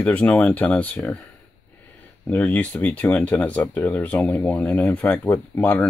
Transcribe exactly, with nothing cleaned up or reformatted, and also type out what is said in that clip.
There's no antennas here. There used to be two antennas up there. There's only one. And in fact, with modern